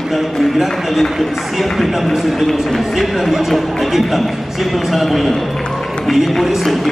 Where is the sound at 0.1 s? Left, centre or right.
Centre.